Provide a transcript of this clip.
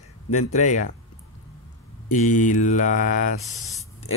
De entrega y las.